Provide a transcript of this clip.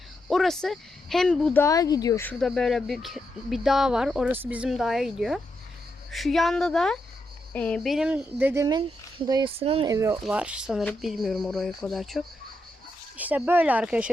Orası hem bu dağa gidiyor. Şurada böyle bir dağ var. Orası bizim dağa gidiyor. Şu yanda da benim dedemin dayısının evi var. Sanırım, bilmiyorum orayı kadar çok. İşte böyle arkadaşlar.